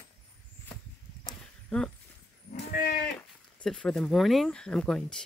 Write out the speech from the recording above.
Well, that's it for the morning. I'm going to